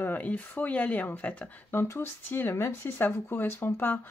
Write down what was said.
Il faut y aller en fait. Dans tout style, même si ça vous correspond pas.